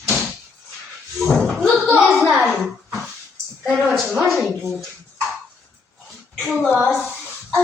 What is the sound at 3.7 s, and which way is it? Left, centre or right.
Speech, centre.